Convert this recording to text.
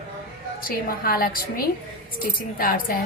Shri Mahalakshmi stitching thoughts.